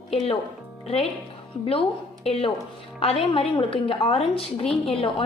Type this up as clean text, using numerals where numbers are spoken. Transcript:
yellow, red, blue, yellow. அதே மாதிரி உங்களுக்கு இங்கே orange, green, yellow.